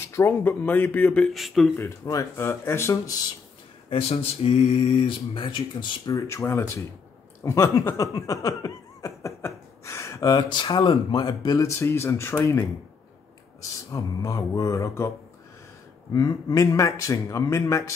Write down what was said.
Strong, but maybe a bit stupid. Right, essence. Essence is magic and spirituality. Talent, my abilities and training. Oh my word, I've got min-maxing. I'm min-maxing.